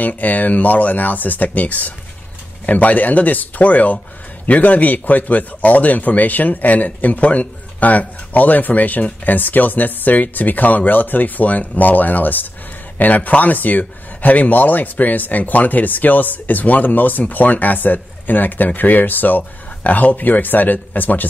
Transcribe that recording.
And model analysis techniques. And by the end of this tutorial, you're going to be equipped with all the information and skills necessary to become a relatively fluent model analyst. And I promise you, having modeling experience and quantitative skills is one of the most important assets in an academic career. So I hope you're excited as much as